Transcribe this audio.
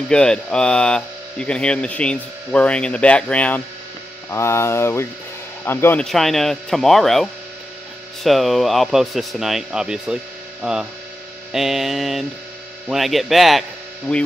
Good. You can hear the machines whirring in the background. I'm going to China tomorrow, so I'll post this tonight, obviously. And when I get back, we